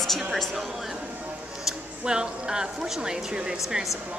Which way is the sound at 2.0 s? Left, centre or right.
Centre.